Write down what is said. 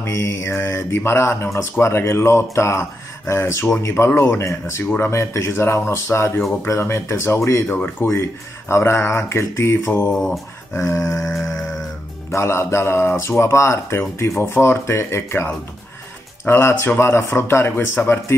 Di Maran, una squadra che lotta su ogni pallone. Sicuramente ci sarà uno stadio completamente esaurito, per cui avrà anche il tifo dalla sua parte, un tifo forte e caldo. La Lazio va ad affrontare questa partita.